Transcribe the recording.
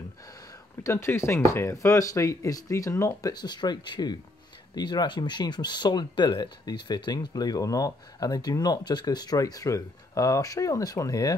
We've done two things here. Firstly, is these are not bits of straight tube. These are actually machined from solid billet, these fittings, believe it or not, and they do not just go straight through. I'll show you on this one here.